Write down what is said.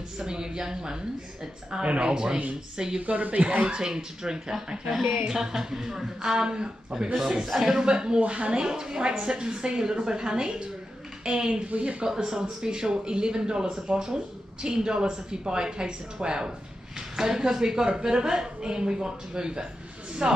Some of you young ones, it's R18, so you've got to be 18 to drink it, okay? Okay. This is a little bit more honeyed, quite citrusy, a little bit honeyed. And we have got this on special, $11 a bottle, $10 if you buy a case of 12. So because we've got a bit of it and we want to move it. So.